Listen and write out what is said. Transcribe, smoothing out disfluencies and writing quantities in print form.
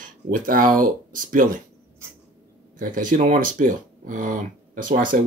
without spilling. Okay, because you don't want to spill. That's why I said